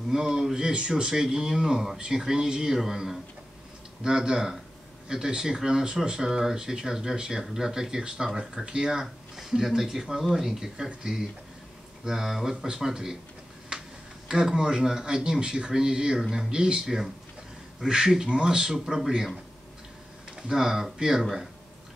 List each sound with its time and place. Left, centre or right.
0.1 s speech: centre
9.0 s speech: centre
20.4 s speech: centre